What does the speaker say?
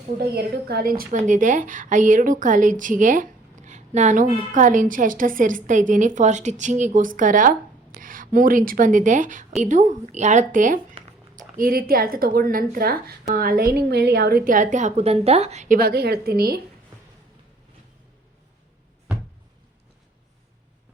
ಕೂಡ 2.25 ಇಂಚ್ ಬಂದಿದೆ. ಆ 2.25 ಇಂಚಿಗೆ ನಾನು 3/4 ಇಂಚ್ ಎಕ್ಸ್ಟ್ರಾ ಸೇರಿಸ್ತಾ ಇದ್ದೀನಿ ಫಾರ್ ಸ್ಟಿಚ್ಚಿಂಗಿಗೋಸ್ಕರ. 3 ಇಂಚ್ ಬಂದಿದೆ. ಇದು ಅಳತೆ. ಈ ರೀತಿ ಅಳತೆ ತೊಗೊಂಡ ನಂತರ ಲೈನಿಂಗ್ ಮೇಲೆ ಯಾವ ರೀತಿ ಅಳತೆ ಹಾಕೋದಂತ ಇವಾಗ ಹೇಳ್ತೀನಿ.